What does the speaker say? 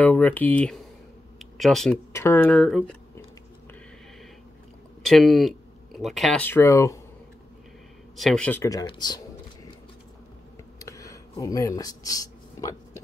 Rookie. Justin Turner. Oop. Tim LaCastro, San Francisco Giants. Oh man, my